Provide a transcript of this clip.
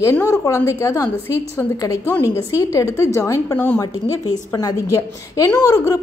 இன்னொரு குழந்தைக்காவது அந்த சீட்ஸ் வந்து கிடைக்கும். நீங்கள் சீட் எடுத்து ஜாயின் பண்ணவும் மாட்டீங்க, வேஸ்ட் பண்ணாதீங்க. இன்னும் ஒரு குரூப்.